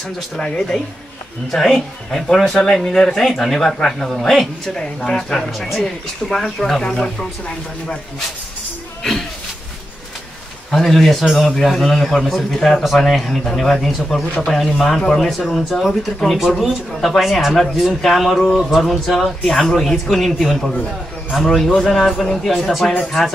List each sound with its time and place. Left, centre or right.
1.5 s speech: centre
10.7 s a man's voice: centre